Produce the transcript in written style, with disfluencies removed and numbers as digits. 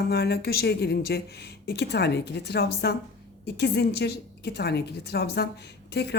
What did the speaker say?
Köşeye gelince 2 tane ikili trabzan, 2 zincir, 2 tane ikili trabzan, tekrar.